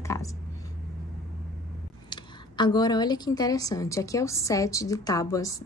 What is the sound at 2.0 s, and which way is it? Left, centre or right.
A woman's voice, centre.